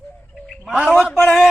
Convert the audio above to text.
મારવો જ પડે.